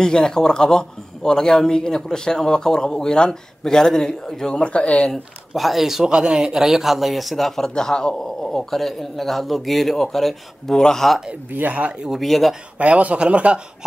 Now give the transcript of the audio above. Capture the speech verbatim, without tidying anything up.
Miyigana ka warqabo oo laga yaaba miyiga inay ku dhasheen amaba ka warqabo ugu yaraan magaaladana joogo. Marka waxa ay soo qaadanayaan erayo ka hadlaya sida fardaha oo kale in laga hadlo, geeli oo kale, buuraha, biyaha, webiyada, waxyaabahaas oo kale. Marka.